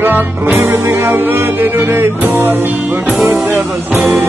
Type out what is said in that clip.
Everything I've learned, they knew they thought, but could never say.